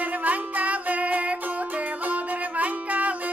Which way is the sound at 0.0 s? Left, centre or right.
Right.